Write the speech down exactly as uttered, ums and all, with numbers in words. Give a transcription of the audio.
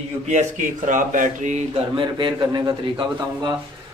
U P S की ख़राब battery घर में रिपेयर करने का तरीका बताऊंगा।